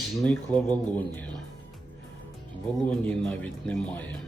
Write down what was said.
Зникла Валонія. Валонії навіть немає.